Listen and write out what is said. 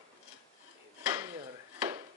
Here we are.